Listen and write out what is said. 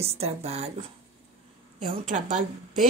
Esse trabalho é um trabalho bem